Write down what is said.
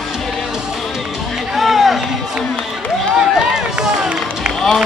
All